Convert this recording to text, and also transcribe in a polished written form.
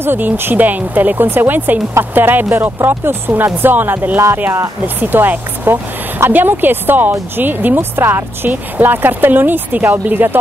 Di incidente le conseguenze impatterebbero proprio su una zona dell'area del sito Expo, abbiamo chiesto oggi di mostrarci la cartellonistica obbligatoria.